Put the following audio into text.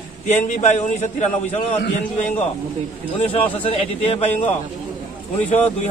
TNV bai 1993 salo TNV bai wngo, 1988 ATTF bai wngo, 2000.